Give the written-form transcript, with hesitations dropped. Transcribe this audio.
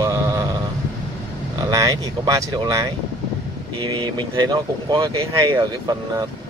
Lái thì có 3 chế độ lái. Thì mình thấy nó cũng có cái hay ở cái phần.